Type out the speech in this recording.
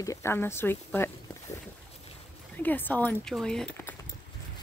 Get done this week, but I guess I'll enjoy it.